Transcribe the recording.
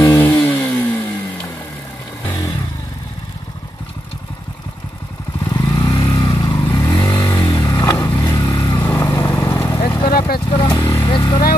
Press କର, press କର, press କର।